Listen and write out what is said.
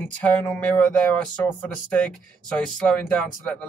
Internal mirror there I saw for the Stig, so he's slowing down to let the